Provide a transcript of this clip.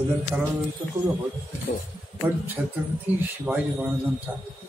जर करावं तर करू आपण, पण छत्रपती शिवाजी महाराजांचा.